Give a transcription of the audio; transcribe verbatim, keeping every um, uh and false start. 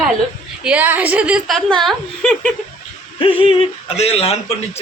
घालून हे असे दिसतात ना. आता हे लहानपणी.